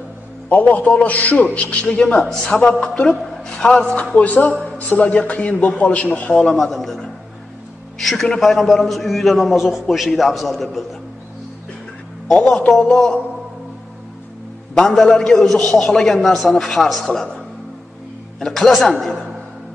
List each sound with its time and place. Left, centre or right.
0.5 s a man's voice: left
4.2 s a man's voice: left
6.3 s a man's voice: centre
12.4 s a man's voice: centre
14.7 s a man's voice: centre
18.4 s a man's voice: centre